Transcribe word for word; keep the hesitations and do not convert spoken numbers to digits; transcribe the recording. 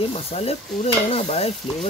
ये मसाले पूरे है ना भाई, फ्लेवर।